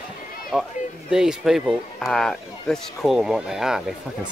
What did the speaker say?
These people are, let's call them what they are, they're fucking